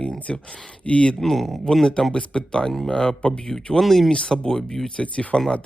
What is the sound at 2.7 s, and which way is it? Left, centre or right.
Speech, centre.